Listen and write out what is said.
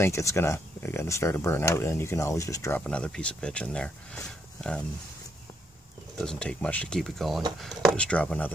Think it's gonna start to burn out, and you can always just drop another piece of pitch in there. Doesn't take much to keep it going. Just drop another.